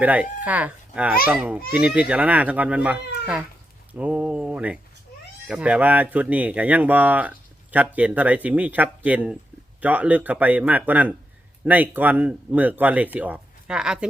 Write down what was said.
ไปได้ ค่ะ ต้องพินิจพิจารณาซะก่อนแม่นบ่ ค่ะ โอ้นี่ก็แปลว่าชุดนี้ก็ยังบ่ชัดเจนเท่าไหร่สิมีชัดเจนเจาะลึกเข้าไปมากกว่านั้น ในก่อนเมื่อก่อนเลขสิออก ค่ะ อาจจะ